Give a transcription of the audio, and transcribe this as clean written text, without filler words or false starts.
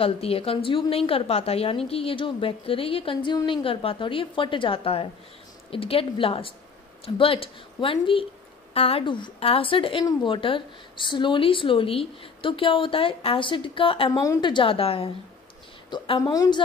निकलती है, कंज्यूम नहीं कर पाता, यानी कि ये जो बैक्टीरिया ये कंज्यूम नहीं कर पाता और ये फट जाता है, it get blast. But when we add acid in water slowly slowly, तो क्या होता है, एसिड का अमाउंट ज़्यादा है, तो अमाउंट।